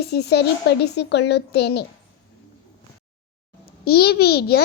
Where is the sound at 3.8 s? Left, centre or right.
Left.